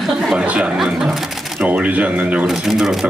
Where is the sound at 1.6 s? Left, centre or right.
Right.